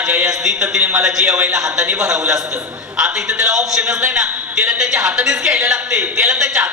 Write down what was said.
आई असती तर तिने मला जेवायला हाताने भरवलं असतं. आता इथं त्याला ऑप्शनच नाही ना, त्याला त्याच्या हातानेच घ्यायला लागते, त्याला त्याच्या.